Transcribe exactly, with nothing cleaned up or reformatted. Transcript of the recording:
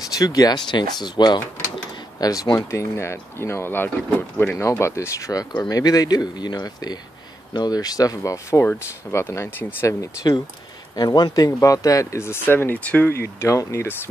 Two gas tanks as well. That is one thing that, you know, a lot of people wouldn't know about this truck, or maybe they do, you know, if they know their stuff about Fords, about the nineteen seventy-two. And one thing about that is the seventy-two, you don't need a